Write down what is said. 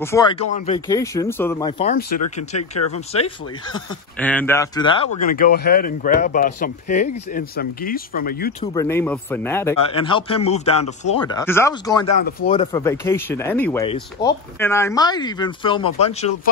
Before I go on vacation so that my farm sitter can take care of them safely. And after that, we're gonna go ahead and grab some pigs and some geese from a YouTuber named of Fanatic and help him move down to Florida. Because I was going down to Florida for vacation anyways. Oh, and I might even film a bunch of